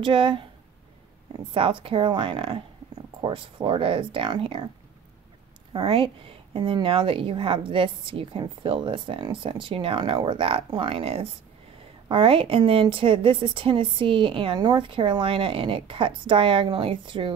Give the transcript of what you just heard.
Georgia and South Carolina. And of course, Florida is down here. All right, and then now that you have this, you can fill this in since you now know where that line is. All right, and then this is Tennessee and North Carolina, and it cuts diagonally through.